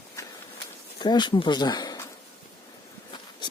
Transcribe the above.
Теж можна з